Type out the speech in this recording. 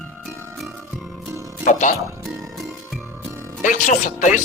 पता 127।